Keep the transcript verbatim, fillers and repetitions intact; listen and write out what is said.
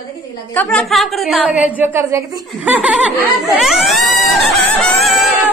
कपड़ा खराब कर देता। लगे जोकर जगती।